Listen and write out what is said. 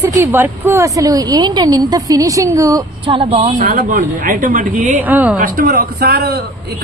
Work అసలు ఏంటండి ఇంత ఫినిషింగ్ చాలా బాగుంది. చాలా బాగుంది ఐటమ్ మటుకి. కస్టమర్ ఒకసారి.